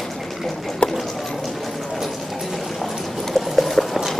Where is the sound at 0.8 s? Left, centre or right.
Left.